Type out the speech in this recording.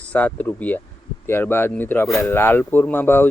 7 રૂપિયા. ત્યારબાદ મિત્રો, આપણે લાલપુરમાં ભાવ.